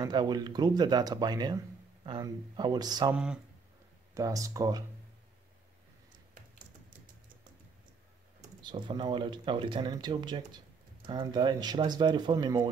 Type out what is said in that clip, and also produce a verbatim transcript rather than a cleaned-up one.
And I will group the data by name, and I will sum the score. So for now I will return an empty object, and the initialized value for memo.